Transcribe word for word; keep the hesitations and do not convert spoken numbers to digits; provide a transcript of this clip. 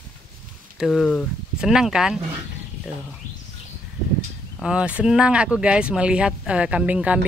Tuh, senang kan? Tuh. Oh, senang aku guys melihat uh, kambing-kambing.